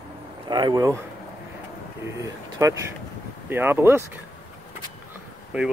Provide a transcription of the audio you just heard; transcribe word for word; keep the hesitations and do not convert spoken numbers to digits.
I will touch the obelisk. We will.